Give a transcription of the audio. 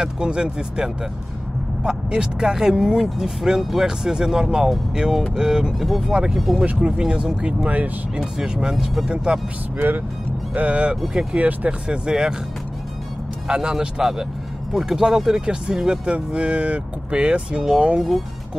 Com 270. Pá, este carro é muito diferente do RCZ normal. Eu vou voar aqui por umas curvinhas um bocadinho mais entusiasmantes para tentar perceber o que é que é este RCZ-R a andar na estrada. Porque apesar de ele ter aqui esta silhueta de coupé, assim longo, com